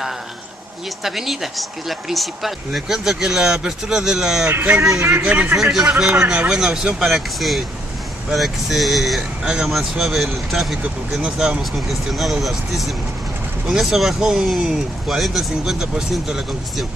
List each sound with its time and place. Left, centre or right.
1.0 s speech: centre; by 5.6 s right
5.6 s speech: centre
9.4 s speech: centre